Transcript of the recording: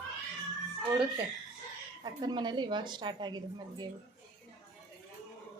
ಓಡುತ್ತೆ. ಅಕ್ಕನ ಮನೇಲಿ ಇವಾಗ ಸ್ಟಾರ್ಟ್ ಆಗಿದೆ ಮಲ್ಲಿಗೆ ಹೂವು.